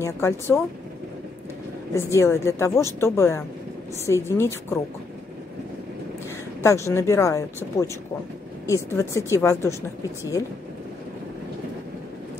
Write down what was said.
Кольцо сделать для того, чтобы соединить в круг. Также набираю цепочку из 20 воздушных петель.